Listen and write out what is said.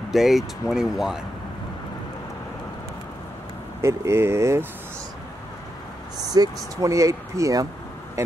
Day 21. It is 6:28 p.m. And